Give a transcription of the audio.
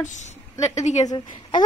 এদিকে এসো।